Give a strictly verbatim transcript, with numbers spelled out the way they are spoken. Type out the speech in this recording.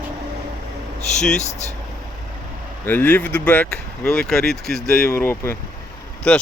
шість. Ліфтбек, велика рідкість для Європи. Теж.